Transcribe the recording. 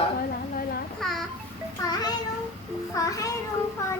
100 ล้าน100 ล้าน ขอให้ลุงพล